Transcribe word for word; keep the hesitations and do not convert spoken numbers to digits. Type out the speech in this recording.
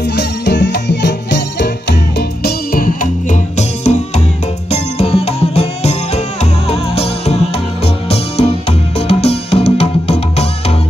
(no speech)